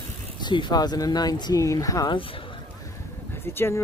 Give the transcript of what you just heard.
2019 has. They generally